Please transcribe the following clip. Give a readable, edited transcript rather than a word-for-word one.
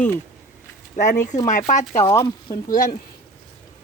และอันนี้คือไม้ป้าจอมเพื่อนๆ